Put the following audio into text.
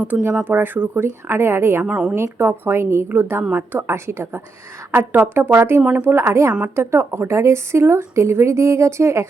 নতুন জামা পরা শুরু করি। আরে আরে, আমার অনেক টপ হয়নি, এগুলোর দাম মাত্র 80 টাকা। আর টপটা পরাতেই মনে পড়লো, আরে আমার তো একটা অর্ডার এসেছিলো, ডেলিভারি দিয়ে গেছে।